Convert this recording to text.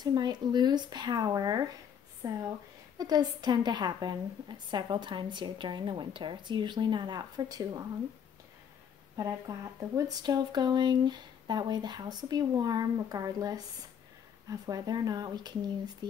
We might lose power, so it does tend to happen several times here during the winter. It's usually not out for too long. But I've got the Woodstove going. That way the house will be warm regardless of whether or not we can use the